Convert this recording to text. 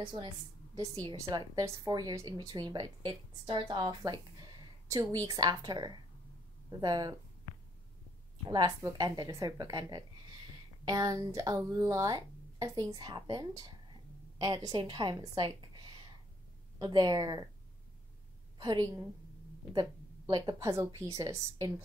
This one is this year, so like there's 4 years in between, but it starts off like 2 weeks after the last book ended, the third book ended. And a lot of things happened, and at the same time, it's like they're putting the puzzle pieces in.